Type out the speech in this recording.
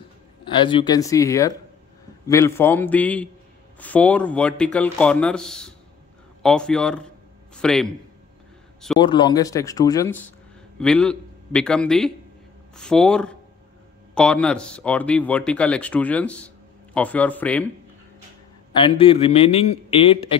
as you can see here, will form the four vertical corners of your frame. So four longest extrusions will become the four corners or the vertical extrusions of your frame, and the remaining 8